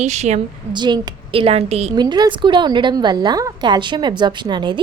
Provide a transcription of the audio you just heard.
magnesium, zinc ఇలాంటి minerals కూడా ఉండడం వల్ల కాల్షియం అబ్జార్ప్షన్ అనేది